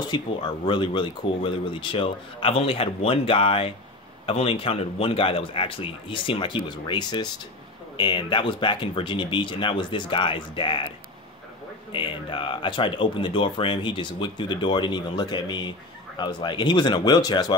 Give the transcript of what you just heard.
People are really, really cool, really, really chill. I've only had one guy, I've only encountered one guy that was actually, he seemed like he was racist, and that was back in Virginia Beach, and that was this guy's dad. And I tried to open the door for him. He just wicked through the door, didn't even look at me. I was like, and he was in a wheelchair, that's why.